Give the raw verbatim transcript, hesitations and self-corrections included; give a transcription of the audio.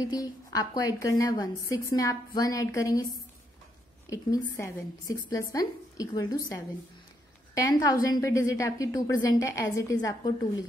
थी, आपको ऐड करना है वन। सिक्स में आप वन ऐड करेंगे, it means seven. Six plus one equal to seven. Ten thousand पे डिजिट आपकी टू प्रेजेंट है, as it is आपको टू लिख।